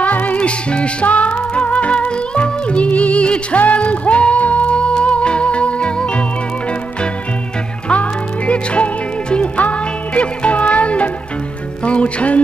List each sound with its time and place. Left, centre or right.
0.0 s music: left
7.9 s music: left